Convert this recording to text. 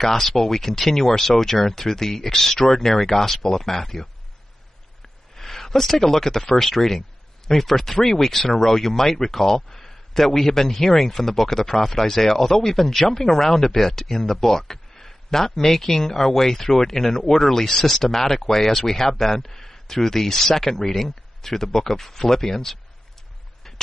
Gospel, we continue our sojourn through the extraordinary Gospel of Matthew. Let's take a look at the first reading. I mean, for 3 weeks in a row, you might recall that we have been hearing from the book of the prophet Isaiah, although we've been jumping around a bit in the book, not making our way through it in an orderly, systematic way as we have been through the second reading, through the book of Philippians.